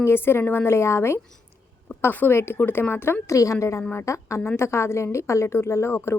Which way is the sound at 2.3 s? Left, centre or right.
Left.